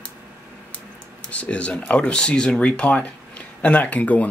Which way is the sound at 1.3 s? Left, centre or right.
Centre.